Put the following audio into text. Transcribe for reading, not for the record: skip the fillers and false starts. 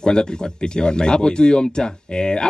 Kwanza tulikuwa tupitie on my boys. Hapo tu hiyo mtaa. Eh.